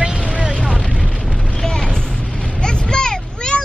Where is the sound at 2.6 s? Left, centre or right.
Left.